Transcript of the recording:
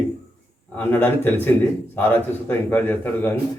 అన్నాడని తెలిసింది. సార్ వచ్చి సుతా ఎంక్వైరీ చేస్తాడు కానీ.